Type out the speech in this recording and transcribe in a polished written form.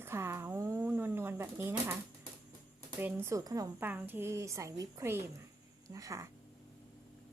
ขาวนวลๆแบบนี้นะคะ เป็นสูตรขนมปังที่ใส่วิปครีมนะคะ